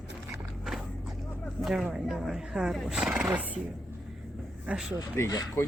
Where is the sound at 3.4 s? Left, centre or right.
Centre.